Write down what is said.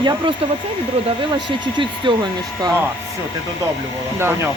Я просто в оце відро давила ще чуть-чуть з цього мішка. А, все, ти додавлювала, Да. поняв.